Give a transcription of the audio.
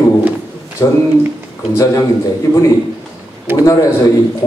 전 검사장인데 이분이 우리나라에서 이